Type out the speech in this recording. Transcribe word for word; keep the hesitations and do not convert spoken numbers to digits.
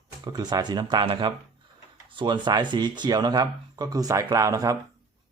ก็คือสายสีน้ำตาลนะครับ ส่วนสายสีเขียวนะครับ ก็คือสาย ground นะครับ